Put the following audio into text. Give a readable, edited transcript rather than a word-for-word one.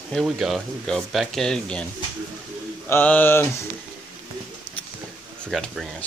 Here we go. Here we go. Back at it again. Forgot to bring this.